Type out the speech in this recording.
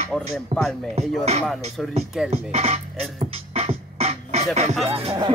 O reempalme, ello hermano, soy Riquelme. El defensa.